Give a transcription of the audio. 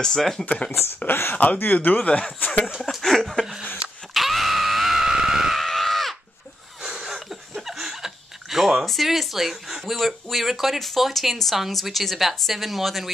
Sentence. How do you do that? Go on. Seriously, we recorded 14 songs, which is about 7 more than we